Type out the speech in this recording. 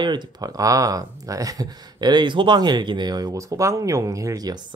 Department. 아, LA 소방 헬기네요. 요거 소방용 헬기였어.